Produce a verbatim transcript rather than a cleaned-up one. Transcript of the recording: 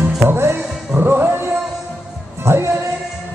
Ok, Rogelio, ahí viene.